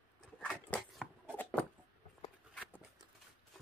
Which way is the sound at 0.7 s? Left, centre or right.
Left.